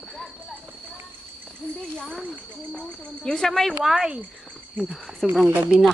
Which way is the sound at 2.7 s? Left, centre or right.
Centre.